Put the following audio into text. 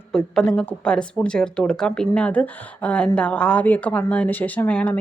ഇപ്പം നിങ്ങൾക്ക് ഉപ്പ് അര സ്പൂൺ ചേർത്ത് കൊടുക്കാം. പിന്നെ അത് എന്താ ആവിയൊക്കെ വന്നതിന് ശേഷം വേണമെങ്കിൽ.